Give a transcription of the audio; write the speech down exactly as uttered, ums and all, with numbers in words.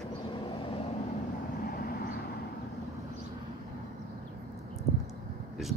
Is